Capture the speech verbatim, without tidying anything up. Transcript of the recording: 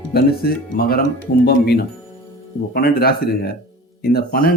தனுசு, மகரம், கும்பம், மீனம். இப்போ பன்னெண்டு ராசி இருக்குங்க. இந்த பன்னெண்டு.